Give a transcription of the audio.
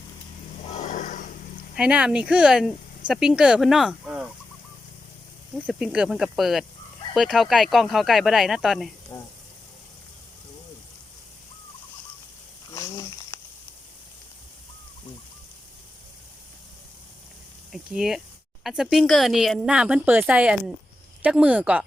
ให้น้ำนี่คืออันสปริงเกอร์เพิ่นเนาะ เออ อู้สปริงเกอร์เพิ่นก็เปิด เปิดเข้าใกล้กล้องเข้าใกล้บ่ได้นะตอนนี้ เออ เมื่อกี้อันสปริงเกอร์นี่อันน้ำเพิ่นเปิดใส่อันจักมือเกาะ